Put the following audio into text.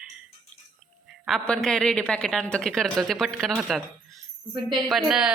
आपण काय ready packet आणतो की करतो, ते पटकन होतात. पण. पण.